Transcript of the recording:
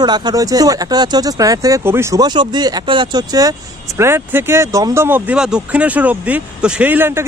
রাখা রয়েছে। একটা যাচ্ছে হচ্ছে এসপ্ল্যানেড থেকে কবি সুভাষ অবধি, একটা যাচ্ছে হচ্ছে এসপ্ল্যানেড থেকে দমদম অবধি বা দক্ষিণেশ্বর অবধি। তো সেই লাইনটা।